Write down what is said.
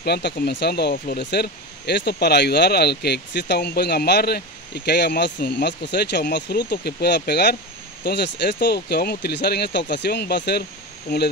Planta comenzando a florecer. Esto para ayudar al que exista un buen amarre y que haya más cosecha o más fruto que pueda pegar. Entonces esto que vamos a utilizar en esta ocasión va a ser, como les